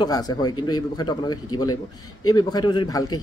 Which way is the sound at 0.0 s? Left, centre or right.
Centre.